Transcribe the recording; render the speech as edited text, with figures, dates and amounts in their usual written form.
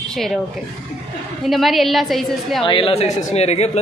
சரி, ஓகே. இந்த மாதிரி எல்லா சைஸஸ்லேயும்? எல்லா சைஸஸுமே இருக்குது.